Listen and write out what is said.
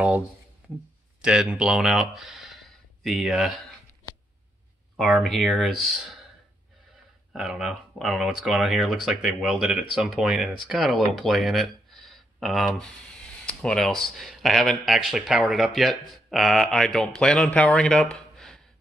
All dead and blown out. The arm here is, I don't know what's going on here. It looks like they welded it at some point and it's got a little play in it. What else? I haven't actually powered it up yet. I don't plan on powering it up.